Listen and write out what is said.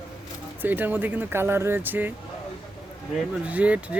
তো এটার মধ্যে কিন্তু কালার রয়েছে, রেড।